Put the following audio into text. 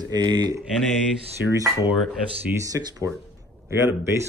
A NA Series 4 FC 6 port. I got it basically.